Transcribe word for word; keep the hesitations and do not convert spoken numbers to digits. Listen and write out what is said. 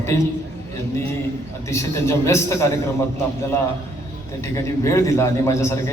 पाटील यांनी अतिशय त्यांच्या व्यस्त कार्यक्रमातून आपल्याला त्या ठिकाणी वेळ दिला आणि माझ्यासारख्या.